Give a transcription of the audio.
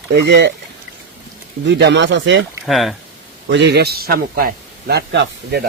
এই যে দুইটা মাছ আছে। হ্যাঁ। ওই যে রেশ শামুক খায়, লাট কাপ যেটা।